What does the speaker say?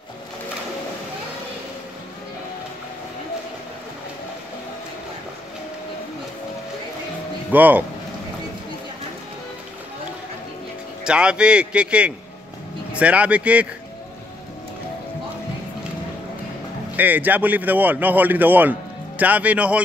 Go. Tavi kicking. Serabi kick. Hey, Jabu leave the wall. No holding the wall. Tavi no holding.